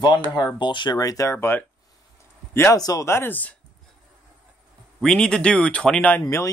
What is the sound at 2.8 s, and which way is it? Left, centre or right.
Speech, left.